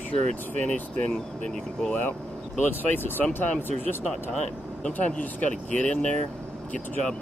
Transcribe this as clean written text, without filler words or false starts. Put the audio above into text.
Sure it's finished, then you can pull out. But let's face it, sometimes there's just not time. Sometimes you just got to get in there, get the job.